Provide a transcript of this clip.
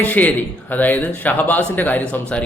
ശരി, അതായത് ഷഹബാസിന്റെ കാര്യം.